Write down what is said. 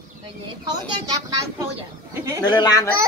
ឃើញទេខូចចាប់ដើមខូច នៅលើឡាន។